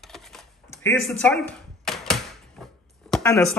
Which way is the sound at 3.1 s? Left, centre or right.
Centre.